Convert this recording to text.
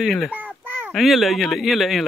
ائين لي، ائين لي، ائين لي، ائين لي.